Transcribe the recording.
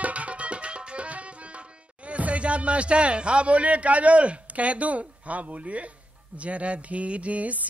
Shahzad master. हाँ बोलिए काजल। कह दूं? हाँ बोलिए। जरा धीरे।